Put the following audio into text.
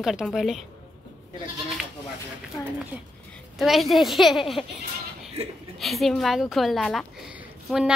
करता हूँ पहले। तो गाइस देखिए सिम्बा को खोल डाला मुन्ना।